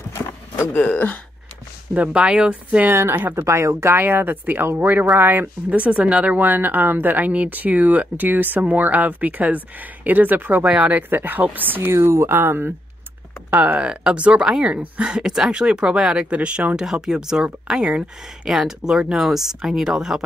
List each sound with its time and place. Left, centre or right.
0.7 s speech: left
2.0 s speech: centre
2.8 s speech: right
3.4 s speech: right
3.9 s speech: right
11.9 s speech: right; by 20.2 s centre